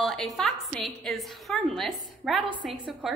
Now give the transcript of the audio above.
A fox snake is harmless. Rattlesnakes, of course,